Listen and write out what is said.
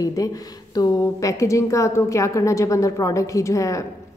खरीदें। तो पैकेजिंग का तो क्या करना जब अंदर प्रोडक्ट ही जो है।